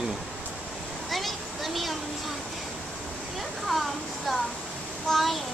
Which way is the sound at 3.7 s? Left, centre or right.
Centre.